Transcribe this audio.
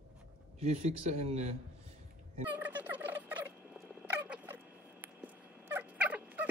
Je vais fixer en.